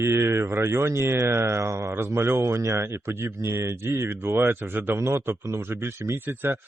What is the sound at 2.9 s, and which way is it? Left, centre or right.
Speech, right.